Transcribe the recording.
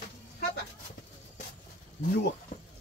Hapa. Nua.